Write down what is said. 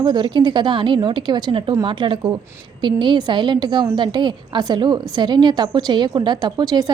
దొరికింది కదా అని నోటికి వచ్చినట్టు మాట్లాడకు. పిన్ని సైలెంట్గా ఉందంటే అసలు శరణ్య తప్పు చేయకుండా తప్పు చేశా.